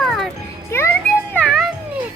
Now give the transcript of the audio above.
Gördün mü anne?